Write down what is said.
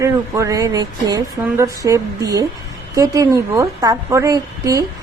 উপরে রেখে সুন্দর শেপ দিয়ে কেটে নিব। তারপরে একটি